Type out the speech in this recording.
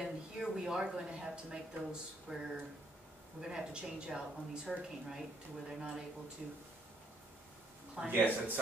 And here we are going to have to make those where we're gonna have to change out on these hurricane, right? To where they're not able to climb. Yes, at